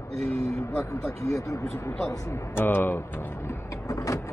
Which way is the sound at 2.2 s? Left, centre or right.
Left.